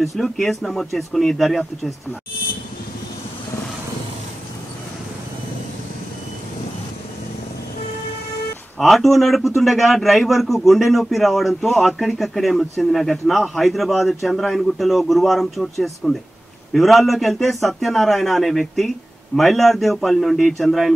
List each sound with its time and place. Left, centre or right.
0.0 s a man's voice: centre
8.7 s a man's voice: centre